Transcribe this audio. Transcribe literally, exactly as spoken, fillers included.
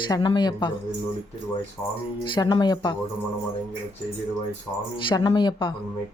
சரணமையப்பா. நெஞ்சமதில் ஒளித்திடுவாய் சுவாமியே. சரணமையப்பா. ஓடு மனம் அடங்கிடச் செய்திடுவாய் சுவாமி. சரணமையப்பா. உண்மை.